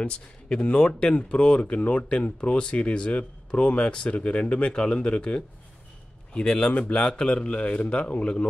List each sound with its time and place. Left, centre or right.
0.0 s speech: left